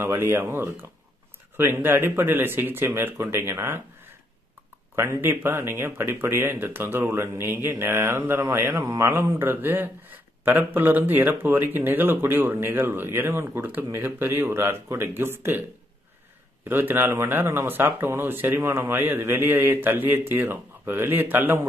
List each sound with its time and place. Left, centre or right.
0.0 s speech: right
4.9 s speech: right
16.6 s speech: right